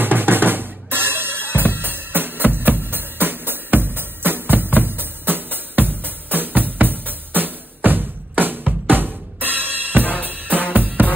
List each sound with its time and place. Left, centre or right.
0.0 s drum kit: right
6.2 s music: right
8.8 s drum kit: right
10.7 s music: right